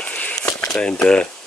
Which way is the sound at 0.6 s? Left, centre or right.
Centre.